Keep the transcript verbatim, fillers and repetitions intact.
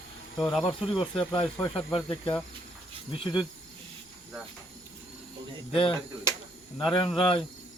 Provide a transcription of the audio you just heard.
তো রাবার চুরি করছে প্রায় ছয় সাত বার থেকে বিশ্বজিৎ দে, নারায়ণ রায়।